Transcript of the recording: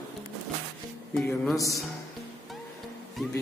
Uyimiz.